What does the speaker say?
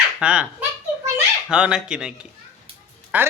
हा. हो, नक्की नक्की. अरे.